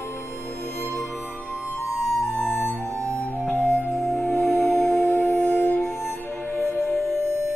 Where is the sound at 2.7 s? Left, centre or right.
Left.